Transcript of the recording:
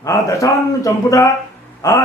ఆ దశాన్ని చంపుట, ఆ